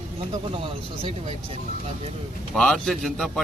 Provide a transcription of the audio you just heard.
ఇల్లంతకుంట మండలం society vice chairman. నా పేరు. భారతీయ జనతా పార్టీ.